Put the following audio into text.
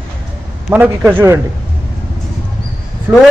మనకి ఇక్కడ చూడండి, ఫ్లోర్.